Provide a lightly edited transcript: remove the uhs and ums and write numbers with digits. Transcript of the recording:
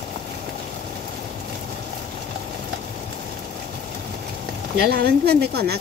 เดี๋ยวลาเพื่อนๆไปก่อนนะ